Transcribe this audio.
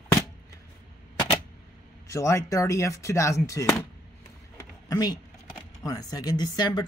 July 30th, 2002. I mean, hold on a second. December